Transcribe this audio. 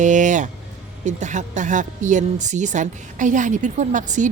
เป็นตาฮักตาฮักเปลี่ยนสีสัน ไอดานี่เป็นคนมักสี